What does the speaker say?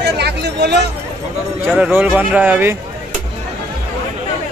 चलो रोल बन रहा है अभी।